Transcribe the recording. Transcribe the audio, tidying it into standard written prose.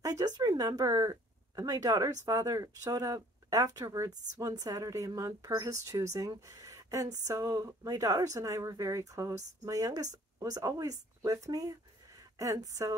I just remember my daughter's father showed up afterwards one Saturday a month per his choosing. And so my daughters and I were very close. My youngest was always with me. And so